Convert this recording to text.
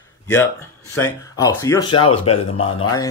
Yep. Same. Oh, see, your shower's better than mine, though. I